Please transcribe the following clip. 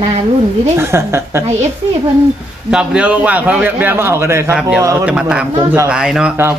น่าลุ้นอยู่เด้ ให้เอฟซีเพิ่น ครับ เดี๋ยวว่างๆ ค่อยแวะมาเอาก็ได้ครับ ครับ เดี๋ยวเราจะมาตามโค้งสุดท้ายเนาะ ครับ